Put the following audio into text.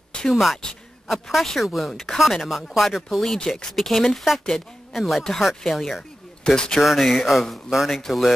Too much. A pressure wound common among quadriplegics became infected and led to heart failure. This journey of learning to live.